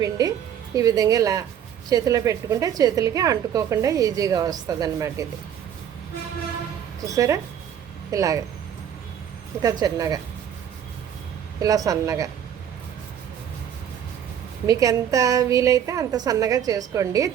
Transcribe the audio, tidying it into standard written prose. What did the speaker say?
పిండి ఈ విధంగా ఇలా చేతిలో పెట్టుకుంటే చేతులకి అంటుకోకుండా ఈజీగా వస్తుంది అన్నమాట. ఇది చూసారా, ఇలాగ ఇంకా చిన్నగా, ఇలా సన్నగా, మీకు ఎంత వీలైతే అంత సన్నగా చేసుకోండి.